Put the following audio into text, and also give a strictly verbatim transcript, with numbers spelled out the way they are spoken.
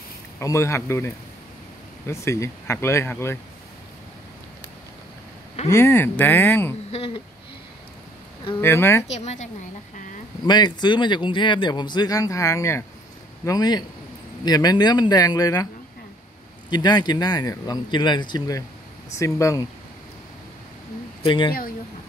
เอามือหักดูเนี่ย แล้วสีหักเลยหักเลย เนี่ยแดง เห็นไหม เก็บมาจากไหนล่ะคะ ไม่ซื้อมาจากกรุงเทพเนี่ย ผมซื้อข้างทางเนี่ย น้องไม่ เห็นไหมเนื้อมันแดงเลยนะ กินได้กินได้เนี่ยลองกินเลยชิมเลย ซิมเบิง เป็นไง เปรี้ยวอยู่ค่ะ